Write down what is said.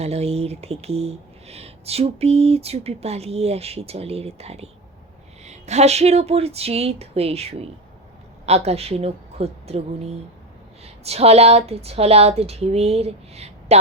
লোকালয়ের থেকে চুপি চুপি পালিয়ে আসি জলের ধারে, ঘাসের ওপর চিত হয়ে শুই, আকাশে নক্ষত্র গুনি, ছলাৎ ছলাৎ ঢেউয়ের।